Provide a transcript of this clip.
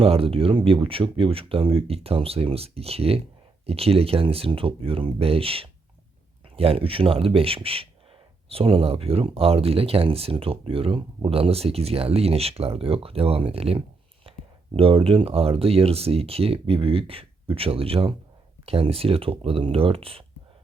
Ardı diyorum 1,5. 1,5'tan büyük ilk tam sayımız 2. 2 ile kendisini topluyorum 5. Yani 3'ün ardı 5'miş. Sonra ne yapıyorum? Ardı ile kendisini topluyorum. Buradan da 8 geldi. Yine şıklarda yok. Devam edelim. 4'ün ardı yarısı 2. Bir büyük 3 alacağım. Kendisiyle topladım 4.